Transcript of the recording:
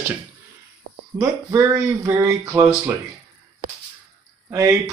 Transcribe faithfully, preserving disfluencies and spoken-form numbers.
Look very, very closely. A